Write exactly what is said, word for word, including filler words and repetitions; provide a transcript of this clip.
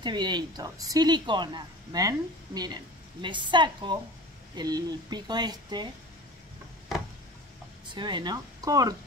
Este videito, silicona, ¿ven? Miren, le saco el pico este, se ve, ¿no? Corto.